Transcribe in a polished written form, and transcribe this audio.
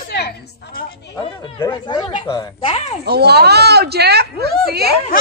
I got a date and everything. Oh, wow, Jeff! See?